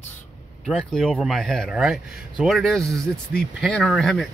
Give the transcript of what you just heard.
Directly over my head. All right, so what it is, is it's the panoramic